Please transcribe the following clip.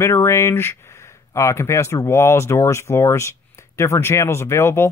Range, can pass through walls, doors, floors. Different channels available.